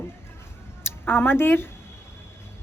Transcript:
আমাদের।